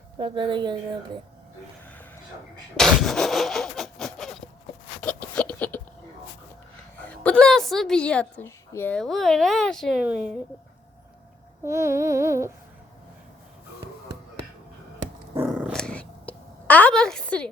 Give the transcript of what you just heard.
Bak böyle gözlerle. Bu nasıl bir yatış ya? Bu nasıl bir... Aa bak ısırıyor.